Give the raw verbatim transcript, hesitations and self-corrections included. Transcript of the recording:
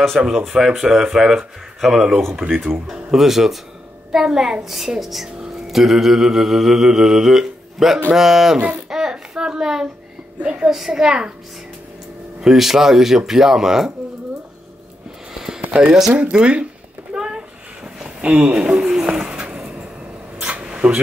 Zijn we altijd vrij op uh, vrijdag. Gaan we naar logopedie toe. Wat is dat? Batman zit. Batman! Van, uh, van uh, ik was raad. Van je sla, is jouw pyjama, hè? Mm-hmm. Hey Jesse, doei. Doei. Mm.